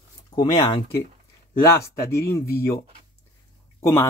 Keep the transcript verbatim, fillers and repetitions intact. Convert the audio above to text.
come anche l'asta di rinvio comando.